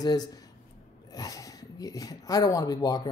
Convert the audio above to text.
Is I don't want to be walking